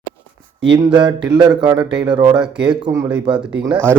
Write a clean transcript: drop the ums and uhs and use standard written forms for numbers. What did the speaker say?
இந்த டில்லருக்கான டெய்லரோட கேட்கும் விலை பார்த்துட்டிங்கன்னா.